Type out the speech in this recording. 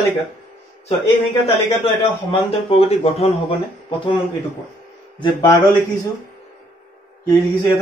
তালিকা। চ' এই সংখ্যা তালিকাটো এটা সমান্তৰ প্ৰগতি গঠন হ'বনে? প্ৰথম মোক এইটো কোৱা যে 12 লিখিছো, কি লিখিছো ইয়াতে?